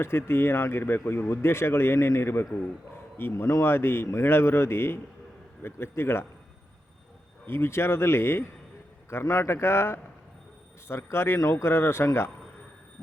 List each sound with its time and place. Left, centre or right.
0.0 s speech: left
7.4 s speech: left
9.2 s speech: left